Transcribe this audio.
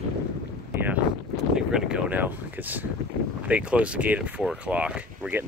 Yeah, I think we're gonna go now because they close the gate at 4 o'clock. We're getting.